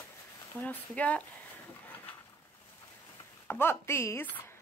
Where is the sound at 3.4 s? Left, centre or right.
Left.